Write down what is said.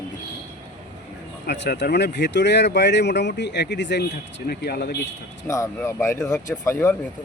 আচ্ছা, তার মানে ভেতরে আর বাইরে মোটামুটি একই ডিজাইন থাকছে নাকি আলাদা কিছু থাকছে? না, বাইরে থাকছে ফাইবার, ভেতরে।